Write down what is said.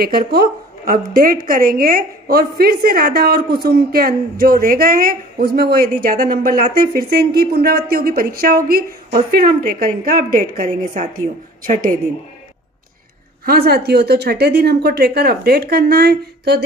Tracker को update करेंगे और फिर से राधा और कुसुम के जो रह गए हैं उसमें वो यदि ज़्यादा नंबर लाते हैं फिर से इनकी पुनरावृत्ति होगी, परीक्षा होगी और फिर हम ट्रैकर इनका अपडेट करेंगे साथियों छठे दिन। हाँ साथियों, तो छठे दिन हमको ट्रैकर अपडेट करना है। तो।